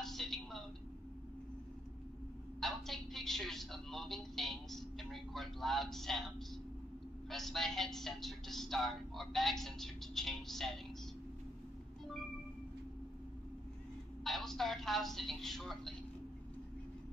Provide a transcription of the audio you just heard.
Sitting mode. I will take pictures of moving things and record loud sounds. Press my head sensor to start or back sensor to change settings. I will start house sitting shortly.